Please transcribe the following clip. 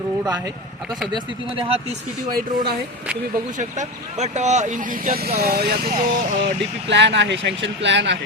Road आहे. आता सध्या स्थितीमध्ये हा 30 फीटी वाईड रोड आहे, तुम्ही बघू शकता. But in future याचा जो DP plan आहे, सँक्शन प्लॅन आहे.